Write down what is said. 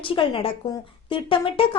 நடக்கும். திட்டமிட்ட